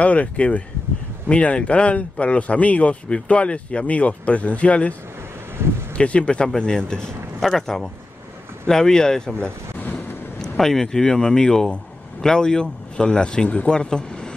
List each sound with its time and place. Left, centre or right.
0.0 s speech: left
5.6 s speech: right
5.9 s speech: left
7.3 s speech: centre
10.6 s speech: centre; by 13.7 s left
13.7 s speech: centre